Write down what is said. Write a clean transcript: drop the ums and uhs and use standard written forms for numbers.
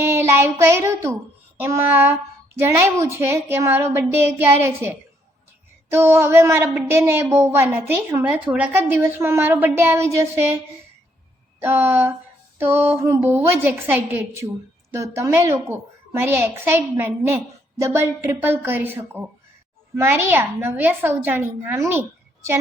Live કર્યું હતું, એમાં જણાવ્યું છે કે મારો બર્થડે ક્યારે છે. તો હવે મારા બર્થડેને બહુ વાર નથી, હમણાં થોડાક જ દિવસમાં મારો બર્થડે આવી જશે. તો હું બહુ જ એક્સાઇટેડ છું. તો તમે લોકો મારી આ એક્સાઇટમેન્ટને ડબલ ટ્રિપલ કરી શકો. મારી આ નવ્યા સૌજાણી નામની.